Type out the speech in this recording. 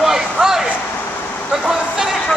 White Lion. That's where the city.